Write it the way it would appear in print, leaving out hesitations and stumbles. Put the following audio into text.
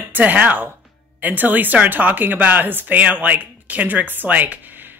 To hell until he started talking about his fam, like Kendrick's like